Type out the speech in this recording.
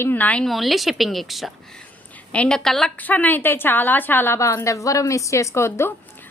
9 only, shipping extra. And collection అయితే చాలా చాలా బాగుంది, ఎవ్వరూ మిస్ చేసుకోవద్దు.